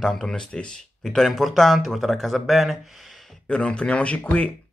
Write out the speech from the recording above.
Tanto noi stessi. Vittoria importante, portare a casa bene. E ora non fermiamoci qui.